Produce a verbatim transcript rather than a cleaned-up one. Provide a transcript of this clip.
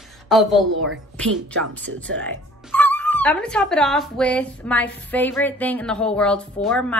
A velour pink jumpsuit today. I'm gonna top it off with my favorite thing in the whole world for my